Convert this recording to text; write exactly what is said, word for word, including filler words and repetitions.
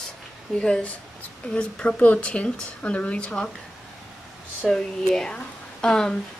Because it has a purple tint on the really top. So yeah. Um.